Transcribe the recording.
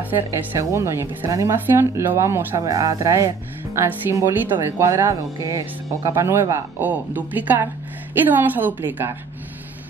Hacer el segundo y empiece la animación, lo vamos a traer al simbolito del cuadrado, que es o capa nueva o duplicar, y lo vamos a duplicar.